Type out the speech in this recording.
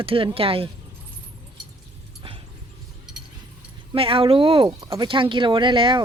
ะเทือนใจ ไม่เอาลูก เอาไปชั่งกิโลได้แล้ว